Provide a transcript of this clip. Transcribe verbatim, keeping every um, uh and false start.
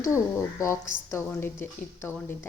Box ತೊಗೊಂಡಿದ್ದೆ, ಇದು ತೊಗೊಂಡಿದ್ದೆ.